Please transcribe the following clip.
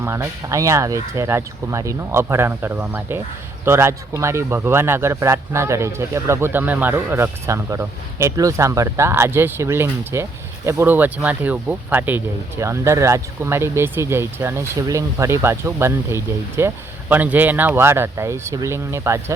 માણસ અહીંયા આવે છે રાજકુમારીનું અપહરણ કરવા માટે. તો રાજકુમારી ભગવાન આગળ પ્રાર્થના કરે છે કે પ્રભુ, તમે મારું રક્ષણ કરો. એટલું સાંભળતા આ જે શિવલિંગ છે એ પૂરું વચમાંથી ઊભું ફાટી જાય છે, અંદર રાજકુમારી બેસી જાય છે અને શિવલિંગ ફરી પાછું બંધ થઈ જાય છે. પણ જે એના વાળ હતા એ શિવલિંગની પાછળ.